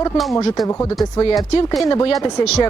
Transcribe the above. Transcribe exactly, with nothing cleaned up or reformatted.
Можете виходити з своєї автівки і не боятися, що.